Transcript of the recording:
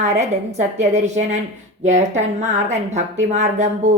നാരദൻ സത്യദർശനൻ ജ്യേഷ്ഠന്മാർ തൻ ഭക്തിമാർഗം.